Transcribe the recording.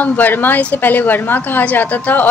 वर्मा, इसे पहले वर्मा कहा जाता था।